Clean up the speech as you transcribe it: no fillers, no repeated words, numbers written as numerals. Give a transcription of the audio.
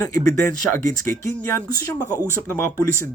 Ng ebidensya against kay King Yan, gusto siyang makausap ng mga police.